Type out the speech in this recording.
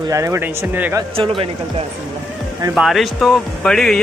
तो जाने को टेंशन नहीं रहेगा। चलो भाई निकलते हैं शिमला। एंड बारिश तो बढ़ी गई है।